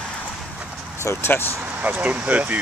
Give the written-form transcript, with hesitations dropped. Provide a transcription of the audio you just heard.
So Tess has done her duty.